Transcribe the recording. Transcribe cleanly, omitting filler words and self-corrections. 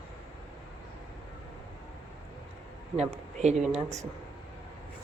એને આપણે ફેરવી નાખશું.